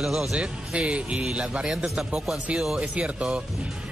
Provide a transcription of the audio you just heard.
Los dos, ¿eh? Sí, y las variantes tampoco han sido, es cierto.